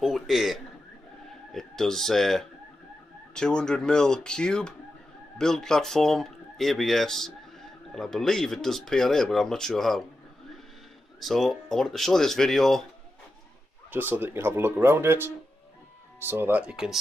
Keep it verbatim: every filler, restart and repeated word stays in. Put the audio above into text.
O A. It does uh, two hundred mil cube, build platform, A B S, and I believe it does P L A, but I'm not sure how. So I wanted to show this video just so that you can have a look around it, so that you can